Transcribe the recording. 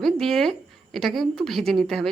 দিয়ে এটাকে একটু ভেজে নিতে হবে।